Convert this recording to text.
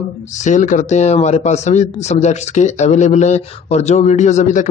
Cell करते हैं। हमारे पास सभी सब्जेक्ट्स के अवेलेबल हैं और जो वीडियोस अभी तक।